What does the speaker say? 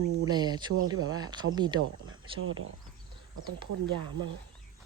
แลช่วงที่แบบว่าเขามีดอกนะช่อดอก เราต้องพ่นยามั่ง